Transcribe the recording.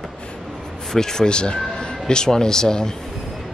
Fridge freezer. This one is.